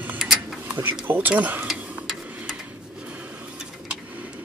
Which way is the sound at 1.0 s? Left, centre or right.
Right.